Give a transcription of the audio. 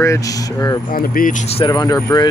Bridge or on the beach instead of under a bridge.